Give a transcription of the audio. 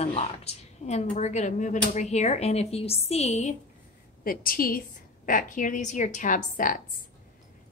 Unlocked. And we're gonna move it over here. And if you see the teeth back here, these are your tab sets.